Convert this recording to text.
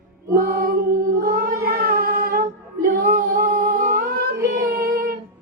মঙ্গলা লোকে।